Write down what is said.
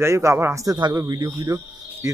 যাই হোক, আবার আসতে থাকবে ভিডিও ফিডিও।